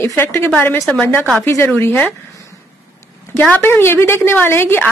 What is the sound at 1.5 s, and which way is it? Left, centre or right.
Speech, left.